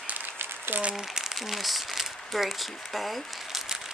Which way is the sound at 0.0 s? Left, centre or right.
Right.